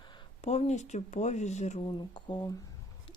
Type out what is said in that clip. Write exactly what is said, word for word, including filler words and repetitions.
Повністю по візерунку.